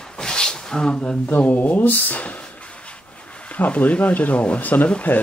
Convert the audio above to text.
And then those. Can't believe I did all this. I never paid.